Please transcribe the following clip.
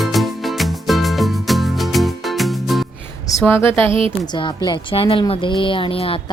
स्वागत आहे तुमचं आपल्या चॅनलमध्ये. आणि आता